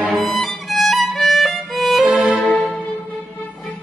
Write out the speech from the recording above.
(no speech)